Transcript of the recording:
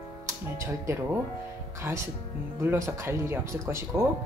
네, 절대로 물러서 갈 일이 없을 것이고.